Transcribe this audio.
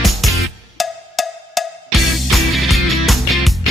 (no speech)